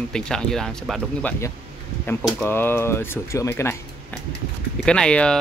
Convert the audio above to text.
Tình trạng như là em sẽ bán đúng như vậy nhé, em không có sửa chữa mấy cái này. Thì cái này.